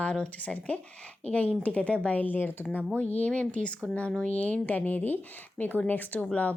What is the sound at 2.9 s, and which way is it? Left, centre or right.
A woman's voice, left.